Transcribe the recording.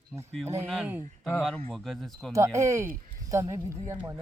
હું પીવું ના ને તો મારું મગજ જ કોમ તો નહીં આવે. એ તમે કીધું યાર મને.